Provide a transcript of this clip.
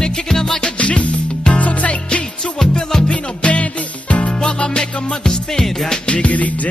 And kicking it like a G. So take heed to a Filipino bandit while I make 'em understand it. Got diggity.